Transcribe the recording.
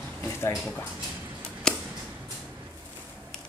En esta época.